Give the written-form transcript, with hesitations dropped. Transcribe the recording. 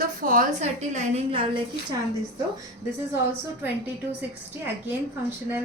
फॉलसाठी lining लावलं की छान दिसतो. This is also 2260, again functional.